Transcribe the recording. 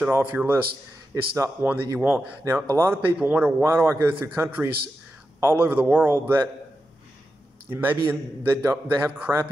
It off your list. It's not one that you want. Now, a lot of people wonder, why do I go through countries all over the world that maybe they have crappy